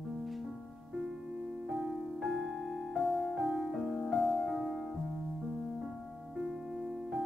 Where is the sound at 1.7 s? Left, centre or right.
Centre.